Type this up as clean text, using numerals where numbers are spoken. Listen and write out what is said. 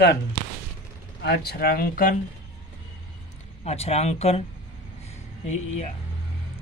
अक्षरांकन।